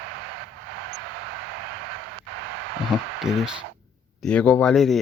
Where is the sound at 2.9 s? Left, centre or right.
Centre.